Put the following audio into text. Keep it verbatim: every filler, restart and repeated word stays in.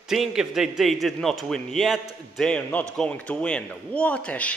Think if they, they did not win yet, they're not going to win. What a